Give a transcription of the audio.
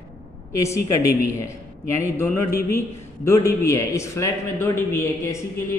AC का dB है, यानी दोनों डीबी, दो डीबी है इस फ्लैट में, दो डीबी है, एक एसी के लिए।